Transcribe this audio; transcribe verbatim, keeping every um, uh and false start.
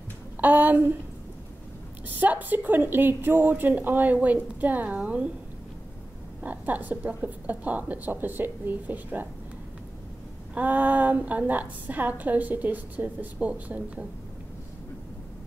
Um, subsequently, George and I went down. That, that's a block of apartments opposite the fish trap. Um, and that's how close it is to the sports centre.